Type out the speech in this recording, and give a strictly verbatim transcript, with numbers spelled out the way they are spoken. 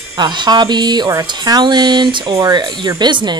A hobby or a talent or your business.